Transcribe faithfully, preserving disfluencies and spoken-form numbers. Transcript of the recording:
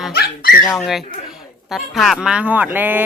พี่น้องเลย ตัดภาพมาฮอดแล้